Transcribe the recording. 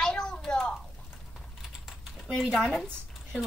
I don't know. Maybe diamonds?